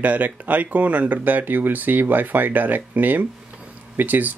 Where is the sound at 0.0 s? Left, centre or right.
Right.